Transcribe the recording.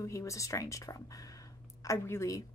Who he was estranged from. I really